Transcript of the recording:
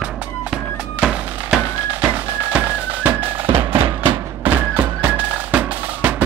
(no speech)